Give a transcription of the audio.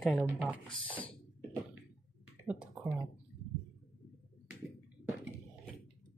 Kind of box. What the crap?